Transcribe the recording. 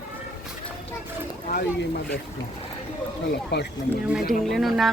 આવી ગઈ એમાં 10નો. ચલો, ફર્સ્ટ નંબર. અમે ઢીંગલીનું નામ.